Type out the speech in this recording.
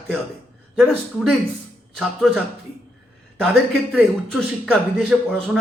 হবে। যারা স্টুডেন্টস, ছাত্রছাত্রী, তাদের ক্ষেত্রে উচ্চশিক্ষা, বিদেশে পড়াশোনা।